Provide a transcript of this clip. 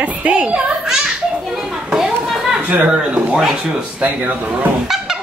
That stinks. You should have heard her in the morning. She was stinking up the room.